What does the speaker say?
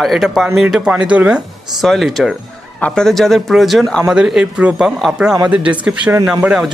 আর এটা পার মিনিটে পানি তুলবে 6 লিটার। আপনাদের যাদের প্রয়োজন আমাদের এই প্রো পাম্প, আপনারা আমাদের ডেসক্রিপশনের নাম্বারে।